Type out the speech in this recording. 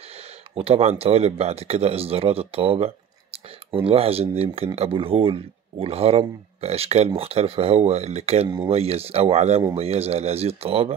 وطبعا توالت بعد كده إصدارات الطوابع، ونلاحظ إن يمكن أبو الهول والهرم بأشكال مختلفة هو اللي كان مميز أو علامة مميزة لهذه الطوابع.